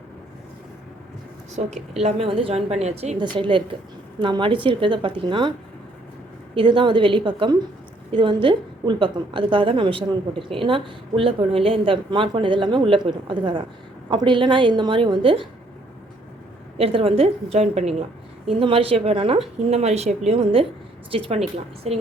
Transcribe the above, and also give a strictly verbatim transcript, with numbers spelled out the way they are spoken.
So okay, எல்லாமே வந்து join பண்ணியாச்சு. இந்த சைடில் இருக்குது. நான் மடிச்சிருக்கிறத பார்த்திங்கன்னா இதுதான் வந்து வெளிப்பக்கம், இது வந்து உள்பக்கம். அதுக்காக தான் நான் மெஷர்மெண்ட் போட்டிருக்கேன். ஏன்னா உள்ளே போயிடும் இல்லையா, இந்த மார்க் பண்ணது எல்லாமே உள்ளே போயிடும், அதுக்காக தான். அப்படி இல்லைன்னா இந்த மாதிரி வந்து எடுத்துகிட்டு வந்து ஜாயின் பண்ணிக்கலாம். இந்த மாதிரி ஷேப் வேணும்னா இந்த மாதிரி ஷேப்லேயும் வந்து ஸ்டிச் பண்ணிக்கலாம். சரிங்க.